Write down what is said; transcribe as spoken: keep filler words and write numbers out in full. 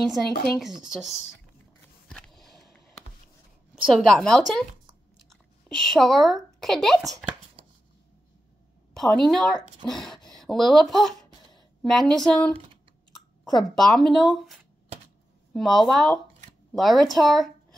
Means anything because it's just. So we got Meltan, Charcadet, Pawniard, Lillipup, Magnezone, Crabominable, Mawile, Larvitar.